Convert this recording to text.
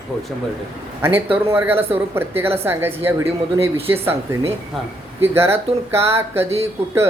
हो, 100%. आणि तरुण वर्गाला सर्व प्रत्येकाला सांगायचं, या व्हिडिओमधून हे विशेष सांगतोय मी की घरातून का, कधी, कुठं.